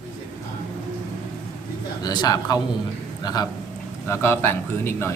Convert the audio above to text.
เหลือฉาบเข้ามุมนะครับ แล้วก็แต่งพื้นอีกหน่อย